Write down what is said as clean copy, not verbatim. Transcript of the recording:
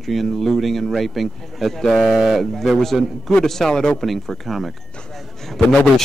And looting and raping, that there was a good, a solid opening for comic. But nobody.